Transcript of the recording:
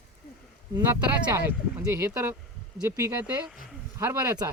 नत्राचे आहेत. म्हणजे हे तर जे पीक आहे ते हरभऱ्याचं आहे.